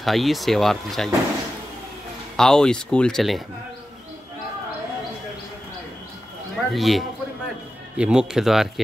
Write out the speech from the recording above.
आइए सेवार्थ जाइए, आओ स्कूल चलें हम। ये मुख्य द्वार के।